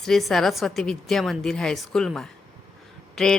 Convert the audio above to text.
Shri Saraswati Vidya Mandir હાઈસ્કૂલમાં trade.